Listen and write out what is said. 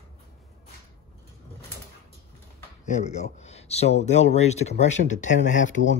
There we go. So they'll raise the compression to 10.5 to 1.